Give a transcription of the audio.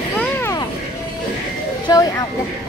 Joey out.